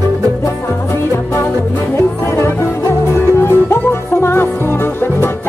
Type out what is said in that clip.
Někdo sází na pláto, jiný se raduje, tomu, co má smůlu, řekne.